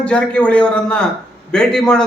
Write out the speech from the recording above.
ಜಾರಕಿಹೊಳಿ ಅವರನ್ನ ಭೇಟಿ ಮಾಡೋದು.